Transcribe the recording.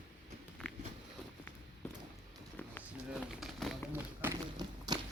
Abo mu Rukago.